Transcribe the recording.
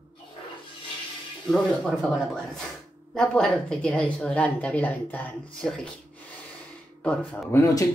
Rulo, por favor, la puerta. La puerta y tira desodorante, abrí la ventana. Por favor. Buenas noches.